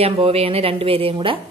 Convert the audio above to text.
ഞാൻ പോവുകയാണ് രണ്ടുപേരെയും കൂടെ.